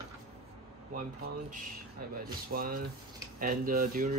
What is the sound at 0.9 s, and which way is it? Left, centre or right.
Speech, right.